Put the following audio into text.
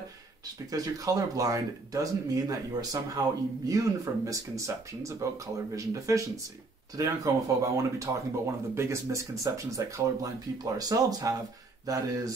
Just because you're colorblind doesn't mean that you are somehow immune from misconceptions about color vision deficiency. Today on Chromaphobe, I want to be talking about one of the biggest misconceptions that colorblind people ourselves have, that is